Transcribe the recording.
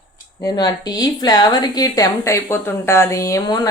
నేను ఆ tea ఫ్లేవర్కి tempt అయిపోతుంటా, అది ఏమో.